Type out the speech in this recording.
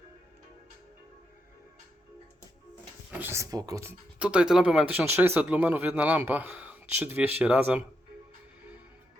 Także spoko. Tutaj te lampy mają 1600 lumenów jedna lampa, 3200 razem.